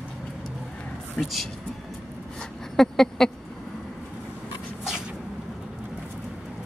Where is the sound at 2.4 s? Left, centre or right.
Centre.